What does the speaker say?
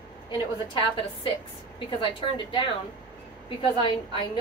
And it was a tap at a 6 because I turned it down because I